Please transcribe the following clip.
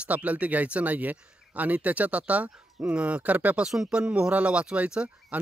आपल्याला ते घ्यायचं नाही आहे आणि त्याच्यात आता करप्यापासून पण मोहराला वाचवायचं आणि.